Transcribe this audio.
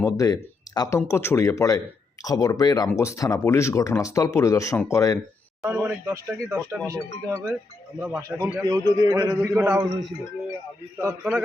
মধ্যে আতঙ্ক ছড়িয়ে পড়ে। খবর পেয়ে রামগঞ্জ থানা পুলিশ ঘটনাস্থল পরিদর্শন করেন। আনুমানিক 10টা কি 10টা 20-এর দিকে হবে, আমরা বাসায় ছিলাম। কেউ যদি অনেক বিকট আওয়াজ হয়েছিল। তৎক্ষণাৎ।